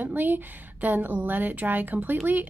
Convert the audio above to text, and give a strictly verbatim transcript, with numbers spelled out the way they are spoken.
Then let it dry completely.